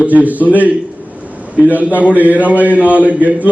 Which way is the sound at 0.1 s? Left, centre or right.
Right.